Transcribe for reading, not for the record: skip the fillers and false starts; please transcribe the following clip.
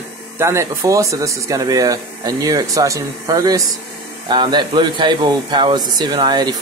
Done that before, so this is going to be a new exciting progress. That blue cable powers the 7i84